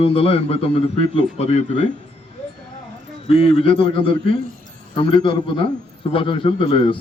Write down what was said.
889 ఫీట్లు పరిగెత్తినాయి. మీ విజేతలకందరికీ కమిటీ తరపున శుభాకాంక్షలు తెలియజేస్తాను.